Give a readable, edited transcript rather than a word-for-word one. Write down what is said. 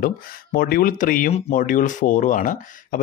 Module 3ഉം module 4ഉം ആണ്. അപ്പോൾ